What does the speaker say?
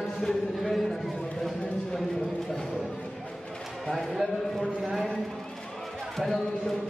49 na číslo trestné střílení pro Texasko. Time 11:49, penalty shot.